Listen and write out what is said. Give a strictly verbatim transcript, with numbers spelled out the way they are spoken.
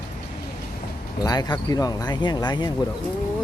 หลายคักพี่น้องหลายแห้งหลายแห้งพุ่นอ่ะโอ้